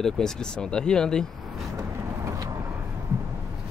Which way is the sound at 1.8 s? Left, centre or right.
Right.